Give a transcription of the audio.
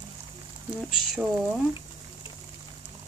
I'm not sure.